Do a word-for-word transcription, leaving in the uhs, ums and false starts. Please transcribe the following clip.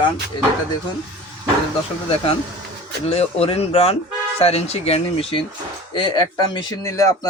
Brand, এই যেটা দেখুন, দর্শকদের দেখান, এগুলো ওরিন ব্র্যান্ড, চার ইঞ্চি গ্রাইন্ডিং মেশিন। এ একটা মেশিন নিলে আপনার।